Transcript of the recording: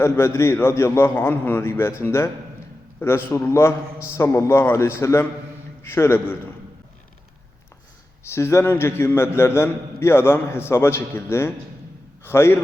El-Bedri radıyallahu anh'un rivayetinde Resulullah sallallahu aleyhi ve sellem şöyle buyurdu. Sizden önceki ümmetlerden bir adam hesaba çekildi. Hayır.